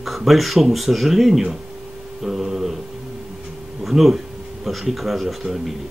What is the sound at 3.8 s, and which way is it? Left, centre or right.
Speech, centre.